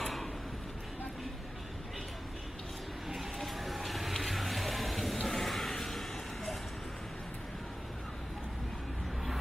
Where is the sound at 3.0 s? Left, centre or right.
Centre.